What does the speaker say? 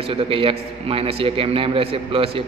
તો કે x minus એક એમને એમ રહેશે, પ્લસ એક.